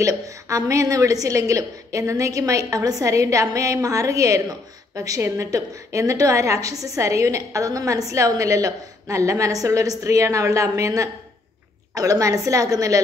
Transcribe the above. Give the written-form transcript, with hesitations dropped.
അമ്മയെന്ന് വിളിച്ചില്ലെങ്കിലും എന്നേക്കുമായി അവൾ സരയുവിന്റെ അമ്മയായി മാറുകയായിരുന്നു. പക്ഷെ എന്നിട്ടും ആ രാക്ഷസ സരയുവിന് അതൊന്നും മനസ്സിലാവുന്നില്ലല്ലോ. നല്ല മനസ്സുള്ളൊരു സ്ത്രീയാണ് അവളുടെ അമ്മയെന്ന് അവൾ മനസ്സിലാക്കുന്നില്ല.